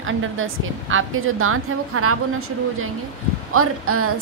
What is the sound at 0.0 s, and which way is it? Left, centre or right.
A woman's voice, right.